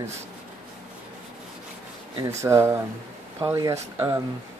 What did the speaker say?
And it's polyester.